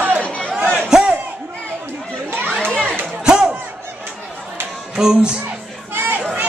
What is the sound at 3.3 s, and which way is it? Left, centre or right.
Crowd, centre.